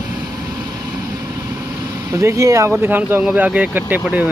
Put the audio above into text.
तो देखिए यहाँ पर दिखाना चाहूँगा अभी आगे कट्टे पड़े हुए।